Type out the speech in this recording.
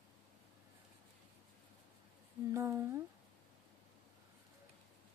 9।